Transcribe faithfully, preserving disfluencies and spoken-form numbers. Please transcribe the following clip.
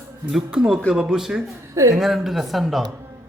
Look നോക്കുക ബബൂഷ്, എങ്ങനെയുണ്ട്? രസമുണ്ടോ?